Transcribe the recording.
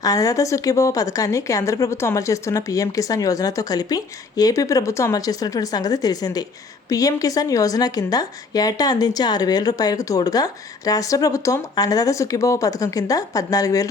అన్నదాత సుఖీభవ పథకాన్ని కేంద్ర ప్రభుత్వం అమలు చేస్తున్న పీఎం కిసాన్ యోజనతో కలిపి ఏపీ ప్రభుత్వం అమలు చేస్తున్నటువంటి సంగతి తెలిసిందే. పీఎం కిసాన్ యోజన కింద ఏటా అందించే 6,000 రూపాయలకు తోడుగా రాష్ట్ర ప్రభుత్వం అన్నదాత సుఖీభవ పథకం కింద 14,000.